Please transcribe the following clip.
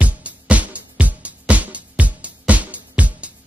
(no speech)